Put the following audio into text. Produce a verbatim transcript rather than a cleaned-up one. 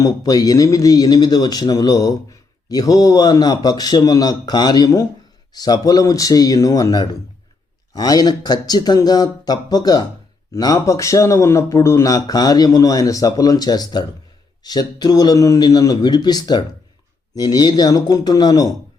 ముప్పై ఎనిమిది ఎనిమిది వచనంలో యెహోవా నా పక్షమున కార్యము సఫలము చేయును అన్నాడు. ఆయన ఖచ్చితంగా తప్పక నా పక్షాన ఉన్నప్పుడు నా కార్యమును ఆయన సఫలం చేస్తాడు. శత్రువుల నుండి నన్ను విడిపిస్తాడు. నేను ఏది అనుకుంటున్నానో.